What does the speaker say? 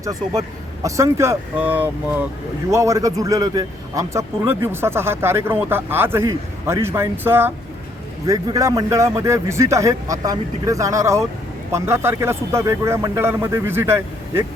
सोबत असंख्य युवा वर्ग जुडलेले होते. आमचा पूर्ण दिवसाचा हा कार्यक्रम होता. आजही हरीशभाईंचा वेगवेगळ्या मंडळामध्ये व्हिजिट आहेत. आता आम्ही तिकडे जाणार आहोत. 15 तारखेला सुद्धा वेगवेगळ्या मंडळांमध्ये व्हिजिट आहे. एक.